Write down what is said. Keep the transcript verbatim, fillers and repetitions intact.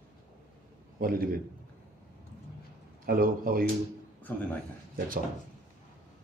One little bit. Hello, how are you? Something like that. That's all.